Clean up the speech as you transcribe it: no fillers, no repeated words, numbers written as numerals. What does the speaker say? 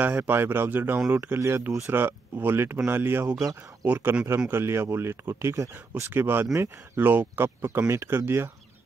है, पाई browser download कर लिया, दूसरा वॉलेट बना लिया होगा और कंफर्म कर लिया वॉलेट को, ठीक है। उसके बाद में लॉकअप कमिट कर दिया।